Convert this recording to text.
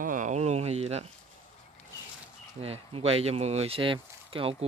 Ổ luôn hay gì đó. Nè, em quay cho mọi người xem cái ổ cua.